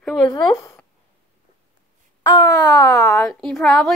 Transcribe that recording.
Who is this? You probably